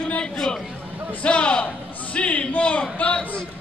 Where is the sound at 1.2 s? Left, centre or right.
Left.